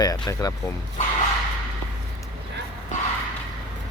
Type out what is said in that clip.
8 นะครับผม